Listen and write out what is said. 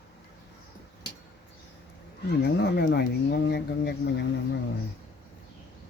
นี่หยังเนาะแมวหน่อยนี่งองแงกงองแงกมาหยังเนาะแมวหน่อย